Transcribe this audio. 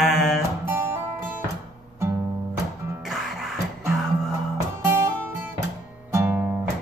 God, I love her.